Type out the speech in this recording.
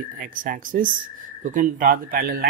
x-axis. You can draw the parallel line.